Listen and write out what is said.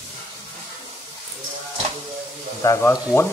Chúng ta gói cuốn.